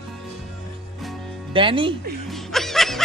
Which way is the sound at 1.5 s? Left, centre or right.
Centre.